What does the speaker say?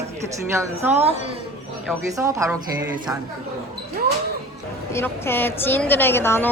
이렇게 주면서 여기서 바로 계산. 이렇게 지인들에게 나눠.